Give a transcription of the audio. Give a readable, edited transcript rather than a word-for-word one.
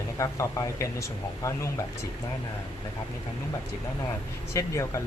นะครับต่อไปเป็นในส่วนของผ้านุ่งแบบจีบหน้านางนะครับในการนุ่งแบบจีบหน้านางเช่นเดียวกัน